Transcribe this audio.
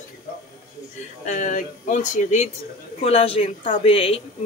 Anti-rides، collagène طبيعي.